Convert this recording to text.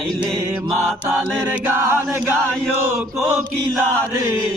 মাতালের গান গায়ো কোকিলা রে।